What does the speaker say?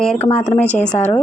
పేరుకు మాత్రమే చేశారు.